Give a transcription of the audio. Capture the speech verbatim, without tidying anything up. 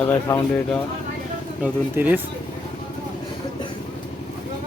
By সাউন্ডে এটা নতুন তিরিশ।